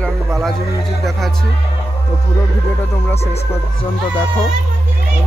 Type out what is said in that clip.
আমি বালাজি মিউজিক দেখাচ্ছি, তো পুরো ভিডিওটা তোমরা শেষ পর্যন্ত দেখো।